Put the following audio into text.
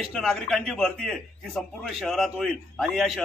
ज्येष्ठ नागरिकांची भरती आहे ती संपूर्ण शहरात होईल आणि या शहरात.